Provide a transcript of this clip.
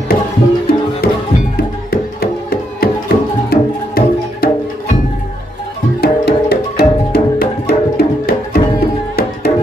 (no speech)